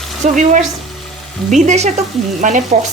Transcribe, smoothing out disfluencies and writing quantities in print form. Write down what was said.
So viewers, বিদেশে তো মানে।